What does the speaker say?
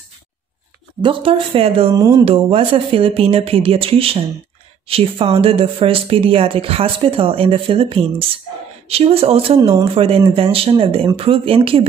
Dr. Fe del Mundo was a Filipino pediatrician. She founded the first pediatric hospital in the Philippines. She was also known for the invention of the improved incubator.